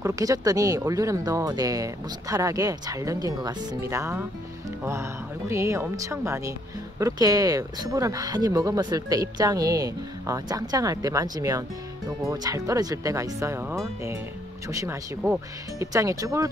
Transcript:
그렇게 해줬더니 올여름도 네, 무스탈하게 잘 넘긴 것 같습니다. 와, 얼굴이 엄청 많이 이렇게 수분을 많이 머금었을 때 잎장이 짱짱할 때 만지면 요거 잘 떨어질 때가 있어요. 네, 조심하시고 잎장이.